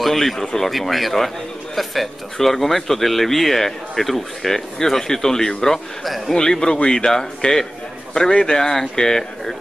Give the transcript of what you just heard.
Un libro sull'argomento, Perfetto. Sull'argomento delle vie etrusche, io ho scritto un libro guida che prevede anche